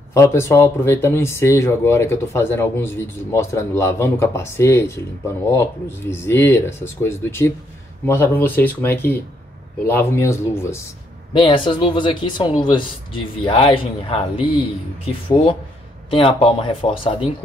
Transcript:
Fala pessoal, aproveitando o ensejo agora que eu tô fazendo alguns vídeos mostrando lavando o capacete, limpando óculos, viseira, essas coisas do tipo, vou mostrar pra vocês como é que eu lavo minhas luvas. Bem, essas luvas aqui são luvas de viagem, rally, o que for. Tem a palma reforçada em